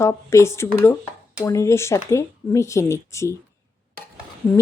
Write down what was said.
সব পেস্টগুলো পনিরের সাথে মেখে নিচ্ছি।